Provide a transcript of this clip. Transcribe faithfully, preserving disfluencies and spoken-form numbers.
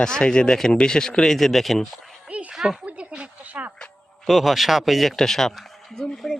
আচ্ছা, এই যে দেখেন, বিশেষ করে এই যে দেখেন, এই সাপ, ওই দেখেন একটা সাপ। ও হ, সাপ, এই যে একটা সাপ। জুম করে।